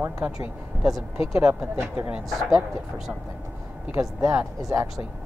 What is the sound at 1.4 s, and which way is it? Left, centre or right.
Speech, centre.